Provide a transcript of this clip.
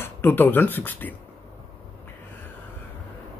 2016.